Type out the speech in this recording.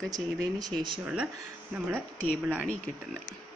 ചെയ്തതിന് ശേഷമുള്ള നമ്മൾ ടേബിളാണ് ഈ കിട്ടുന്നത്.